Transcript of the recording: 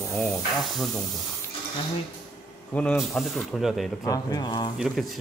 딱 그런 정도. 그거는 반대쪽으로 돌려야 돼. 이렇게. 아, 그래요? 아. 이렇게.